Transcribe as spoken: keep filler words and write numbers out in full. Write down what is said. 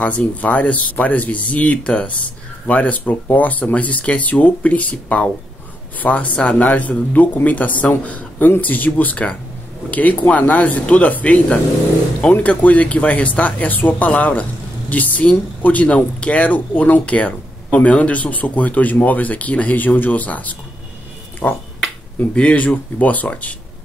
Fazem várias, várias visitas, várias propostas, mas esquece o principal. Faça a análise da documentação antes de buscar. Porque aí, com a análise toda feita, a única coisa que vai restar é a sua palavra, de sim ou de não, quero ou não quero. Meu nome é Anderson, sou corretor de imóveis aqui na região de Osasco. Ó, um beijo e boa sorte.